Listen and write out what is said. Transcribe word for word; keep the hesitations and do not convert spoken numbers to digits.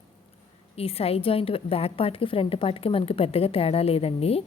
ఈ side joint back పార్ట్కి front పార్ట్కి మనకి పెద్దగా తేడా లేదండి.